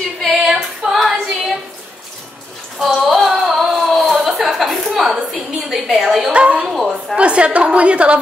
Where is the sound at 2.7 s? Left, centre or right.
Centre.